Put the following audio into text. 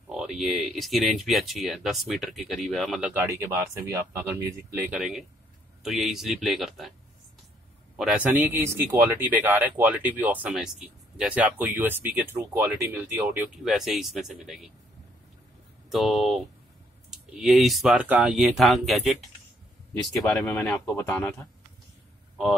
और ये इसकी रेंज भी अच्छी है, 10 मीटर के करीब है, मतलब गाड़ी के बाहर से भी आप अगर म्यूज़िक प्ले करेंगे तो ये ईजिली प्ले करता है। और ऐसा नहीं है कि इसकी क्वालिटी बेकार है, क्वालिटी भी ऑसम है इसकी। जैसे आपको USB के थ्रू क्वालिटी मिलती है ऑडियो की, वैसे ही इसमें से मिलेगी। तो ये इस बार का ये था गैजेट जिसके बारे में मैंने आपको बताना था। और।